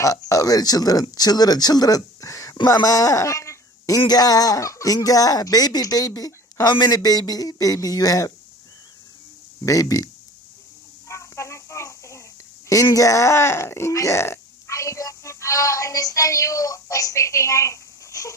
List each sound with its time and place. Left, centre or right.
0.0 s a man's voice: left
4.0 s speech: left
9.6 s speech: left
11.1 s a sound: left
12.6 s speech: left